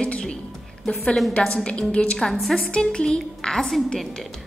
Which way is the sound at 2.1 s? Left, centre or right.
Centre.